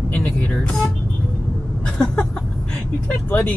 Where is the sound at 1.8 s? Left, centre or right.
Centre.